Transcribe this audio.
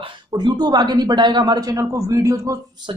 और यूट्यूब आगे नहीं बढ़ाएगा हमारे चैनल को। वीडियो को।